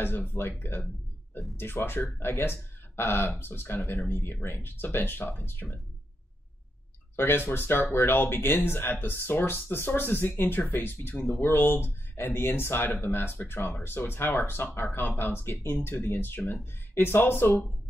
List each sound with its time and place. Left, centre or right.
0.0 s speech: left
7.2 s speech: left